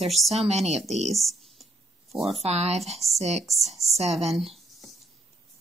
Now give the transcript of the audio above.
There's so many of these. 4, 5, 6, 7,